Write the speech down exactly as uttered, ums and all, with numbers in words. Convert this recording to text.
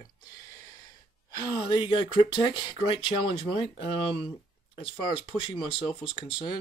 Oh, there you go, Cryptech. Great challenge, mate. Um, as far as pushing myself was concerned,